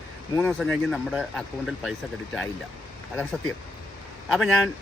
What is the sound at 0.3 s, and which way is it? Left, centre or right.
Speech, centre.